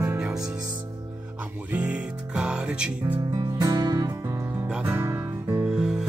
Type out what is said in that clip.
Mi-au zis, a murit ca răcit. Da, da.